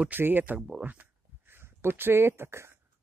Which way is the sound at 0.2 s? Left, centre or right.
Right.